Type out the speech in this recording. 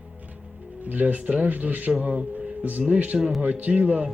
Для страждущого, знищеного тіла.